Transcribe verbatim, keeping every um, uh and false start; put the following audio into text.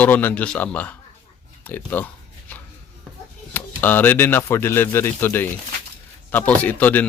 Ng Diyos Ama. Ito. Ah, ready na for delivery today. Tapos ito din.